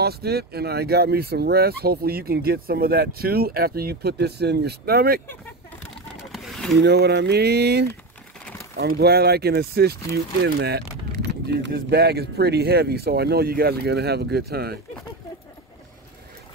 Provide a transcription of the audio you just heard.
And I got me some rest. Hopefully you can get some of that too after you put this in your stomach. You know what I mean? I'm glad I can assist you in that. This bag is pretty heavy, so I know you guys are going to have a good time.